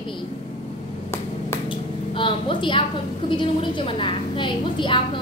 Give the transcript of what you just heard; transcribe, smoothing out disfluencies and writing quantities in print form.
What's the outcome? You could be dealing with a Gemini. Hey, what's the outcome?